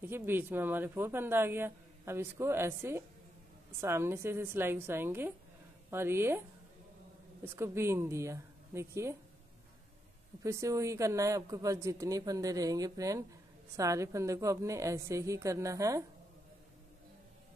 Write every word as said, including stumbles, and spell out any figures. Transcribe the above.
देखिए बीच में हमारे फोर फंदा आ गया। अब इसको ऐसे सामने से ऐसे सिलाई घुसाएंगे और ये इसको बीन दिया। देखिए फिर से वही करना है, आपके पास जितने फंदे रहेंगे फ्रेंड सारे फंदे को अपने ऐसे ही करना है।